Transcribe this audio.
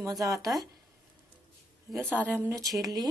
मज़ा आता है। ये सारे हमने छील लिए।